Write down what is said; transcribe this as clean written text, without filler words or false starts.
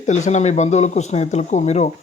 తెలిసిన మీ బంధువులకు, స్నేహితులకు మీరు.